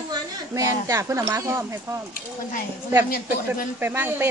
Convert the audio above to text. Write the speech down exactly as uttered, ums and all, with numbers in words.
แม่นจ้ะเพิ่นเอามาพร้อมให้พร้อม คนไทย แบบ เมียนโต๊ะให้เพิ่น ไปมั่งเต้น